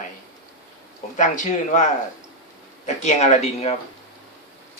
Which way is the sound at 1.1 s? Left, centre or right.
Left.